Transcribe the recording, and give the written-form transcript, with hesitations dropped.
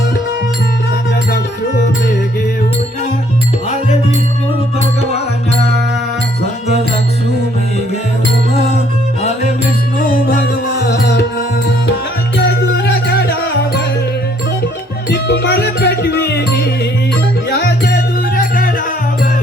संग लक्ष्मी घेऊन आले विष्णू भगवाना. संग लक्ष्मी घेऊन आले विष्णू भगवान. या जेजुरगडावर दीपमाल पेटविली, या जेजूर गडावर.